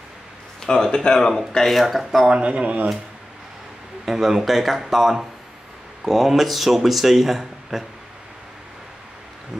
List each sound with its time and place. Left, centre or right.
0.6 s speech: centre
1.6 s speech: centre
2.2 s speech: right
4.0 s speech: centre